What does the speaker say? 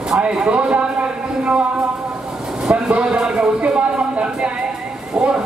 आए। 2000 में इलेक्शन हुआ सन 2000 का, उसके बाद हम लड़ते आए और।